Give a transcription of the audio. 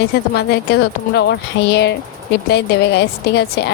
তোমাদেরকে, তো তোমরা ওর হাইয়ের রিপ্লাই দেবে গাইস, ঠিক আছে।